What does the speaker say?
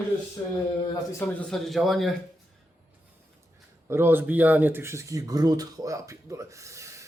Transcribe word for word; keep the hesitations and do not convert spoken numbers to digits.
Jest e, na tej samej zasadzie działanie. Rozbijanie tych wszystkich grud. O ja pierdolę.